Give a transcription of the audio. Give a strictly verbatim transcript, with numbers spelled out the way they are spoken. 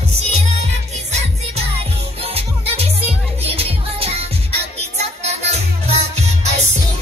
Shira ya Kizanzibari, na mimi si mnyimi wala, akitaka nampa.